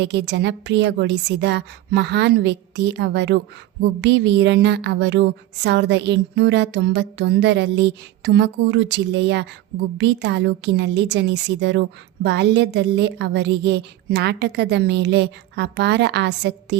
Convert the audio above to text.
ಜನಪ್ರಿಯಗೊಳಿಸಿದ ಮಹಾನ್ ವ್ಯಕ್ತಿ ಅವರು. ಗುಬ್ಬಿ ವೀರಣ್ಣ ಅವರು 1891ರಲ್ಲಿ ತುಮಕೂರು ಜಿಲ್ಲೆಯ ಗುಬ್ಬಿ ತಾಲೂಕಿನಲ್ಲಿ ಜನಿಸಿದರು. ಬಾಲ್ಯದಲ್ಲೇ ಅವರಿಗೆ ನಾಟಕದ ಮೇಲೆ ಅಪಾರ ಆಸಕ್ತಿ.